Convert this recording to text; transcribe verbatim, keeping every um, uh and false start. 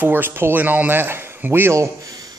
Force pulling on that wheel.